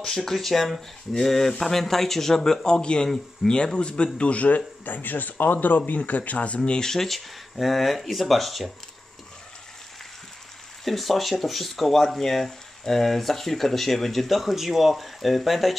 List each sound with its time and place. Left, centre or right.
0.0 s speech: centre
2.6 s a man's voice: left
6.9 s speech: centre
10.8 s speech: centre